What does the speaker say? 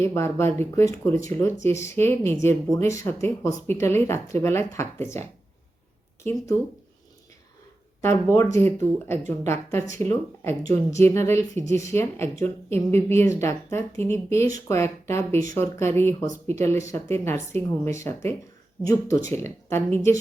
বারবার রিকোয়েস্ট করেছিল যে সে নিজের বোনের সাথে হসপিটালেই রাত্রেবেলায় থাকতে চায়। কিন্তু তার বর যেহেতু একজন ডাক্তার ছিল, একজন জেনারেল ফিজিশিয়ান, একজন এমবিবিএস ডাক্তার, তিনি বেশ কয়েকটা বেসরকারি হসপিটালের সাথে, নার্সিং হোমের সাথে যুক্ত ছিলেন। তার নিজের।